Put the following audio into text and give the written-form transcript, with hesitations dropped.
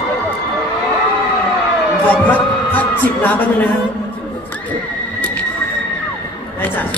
ขอพักจิบน้ำแป๊บนึงนะฮะ ได้จ้ะ。